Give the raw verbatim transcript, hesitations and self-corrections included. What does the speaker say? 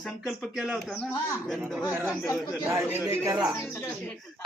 संकल्प केला होता ना? दंडवत, दंडवत. राहिलेले करा.